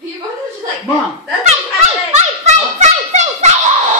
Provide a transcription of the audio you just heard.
You both are just like Mom. That's Fight, fight, fight, fight, fight, fight, fight!